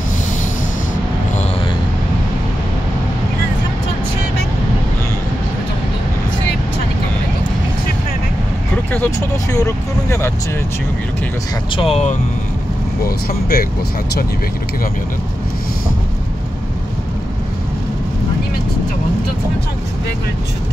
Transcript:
한 3,700? 그 정도? 수입차니까 그래도 7, 800? 그렇게 해서 초도 수요를 끄는 게 낫지. 지금 이렇게 이거 4,000 뭐 300, 뭐 4,200 이렇게 가면은 아니면 진짜 완전 3,900을.